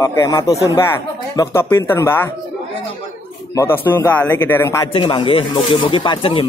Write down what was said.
Oke, matur suwun, Mbah. Bekto pinten, Mbah? Motor setunggal niki dereng pajeng, Mbah nggih. Mugi-mugi pajeng nggih.